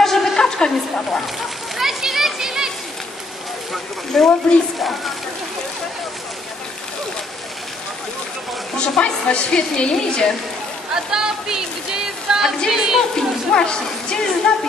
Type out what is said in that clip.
Żeby kaczka nie spadła. Leci, leci, leci! Było blisko. Proszę Państwa, świetnie im idzie. A doping, gdzie jest doping? A gdzie jest doping? Właśnie, gdzie jest doping?